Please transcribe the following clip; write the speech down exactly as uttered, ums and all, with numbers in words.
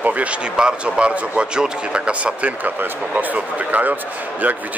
Powierzchni bardzo, bardzo gładziutkiej, taka satynka to jest po prostu dotykając. Jak widzicie,